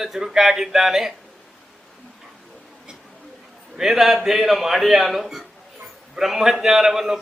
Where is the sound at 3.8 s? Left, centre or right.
Centre.